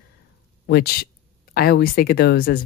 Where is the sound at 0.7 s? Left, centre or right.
Left.